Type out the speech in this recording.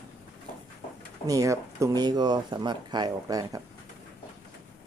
นี่ครับ ตรงนี้ก็สามารถคลายออกได้นะครับ